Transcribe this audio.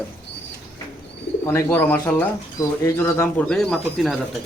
অনেক বড় মাশাআল্লাহ। তো এই জোড়ার দাম পড়বে মাত্র 3000 টাকা।